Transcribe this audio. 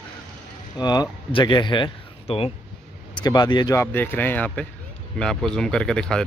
जगह है। तो इसके बाद ये जो आप देख रहे हैं यहाँ पे, मैं आपको जूम करके दिखा देता।